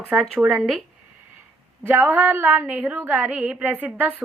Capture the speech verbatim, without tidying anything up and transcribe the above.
ఒకసారి చూడండి. జవహర్ లాల్ నెహ్రూ గారి ప్రసిద్ధ.